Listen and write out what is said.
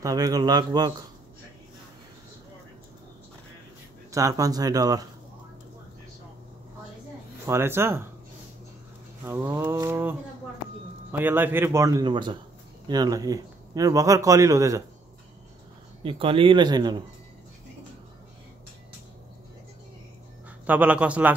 तपाईँको लगभग $400-500 फलेछ। अब यसलाई फेरि बढ्नु दिनुपर्छ यिनीहरूलाई। यिनीहरू भर्खर कलिलो हुँदैछ, यी कलिलै छ यिनीहरू। तपाईँलाई कस्तो लाग्छ?